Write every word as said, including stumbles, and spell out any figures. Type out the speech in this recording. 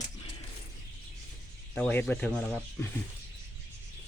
แต่ว่าเฮ็ดไปถึงแล้วครับ